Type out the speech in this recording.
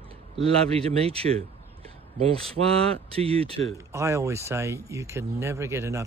Lovely to meet you. Bonsoir to you too. I always say you can never get enough.